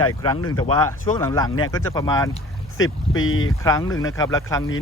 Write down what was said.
ญ่ครั้งหนึ่งแต่ว่าช่วงหลังๆเนี่ยก็จะประมาณ 10 ปีครั้งหนึ่งนะครับ และครั้งนี้